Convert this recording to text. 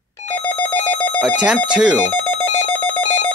Attempt 2.